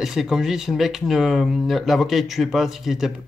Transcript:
C'est comme je dis, si le mec ne, l'avocat il tuait pas, c'est qu'il était.